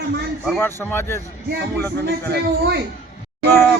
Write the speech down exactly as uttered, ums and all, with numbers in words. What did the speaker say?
ભરવાડ સમાજે જ સમૂહ લગ્નની કરેલ છે.